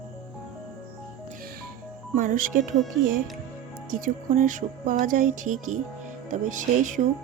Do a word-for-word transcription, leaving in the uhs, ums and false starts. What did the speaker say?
মানুষকে ঠকিয়ে কিছুক্ষণের সুখ পাওয়া যায় ঠিকই, তবে সেই সুখ।